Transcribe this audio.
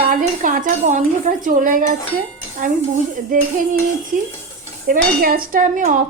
ডালের কাঁচা গন্ধটা চলে গেছে, আমি দেখে নিয়েছি। এবারে গ্যাসটা আমি অফ।